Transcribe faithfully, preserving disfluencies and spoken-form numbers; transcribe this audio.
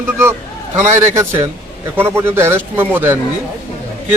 তো থানায় রেখেছেন, এখনো পর্যন্ত অ্যারেস্ট মেমো দেননি। কি?